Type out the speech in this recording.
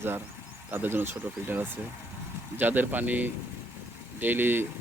তাদের জন্য ছোট ফিল্টার আছে। যাদের পানি ডেইলি।